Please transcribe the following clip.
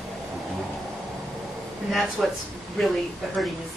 And that's what's really the hurting is.